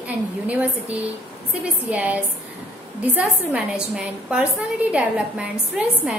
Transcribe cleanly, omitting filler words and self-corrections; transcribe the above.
And university, CBCS, disaster management, personality development, stress management.